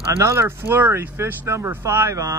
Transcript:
Another Flurry, fish number 5 on.